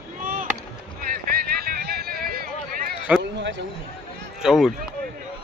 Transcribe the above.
14.